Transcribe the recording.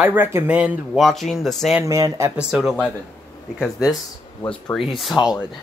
I recommend watching The Sandman episode 11 because this was pretty solid.